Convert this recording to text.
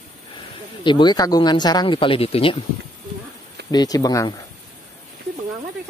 Ibu ge kagungan sarang di palih ditu nya. Di Cibengang. Cibengang mah.